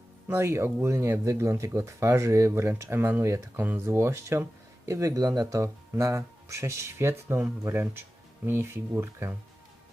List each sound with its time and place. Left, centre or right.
0.3 s speech: right